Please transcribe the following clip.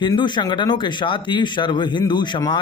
हिंदू संगठनों के साथ ही सर्व हिंदू समाज।